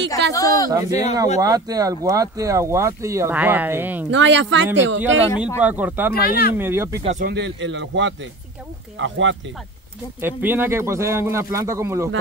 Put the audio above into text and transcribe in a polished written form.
Picazón. También aguate, alguate, aguate y alguate. No hay afate, Me metí a la milpa a cortar maíz y me dio picazón del el aljuate. Ajuate. Espina que posee alguna planta como los